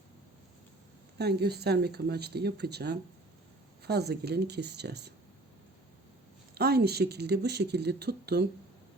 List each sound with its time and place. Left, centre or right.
1.2 s speech: right
6.5 s speech: right